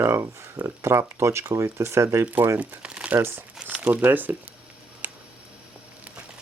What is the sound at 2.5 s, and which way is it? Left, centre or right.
Crumpling, right.